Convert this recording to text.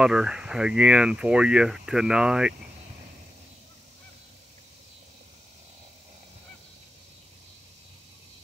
Water again for you tonight.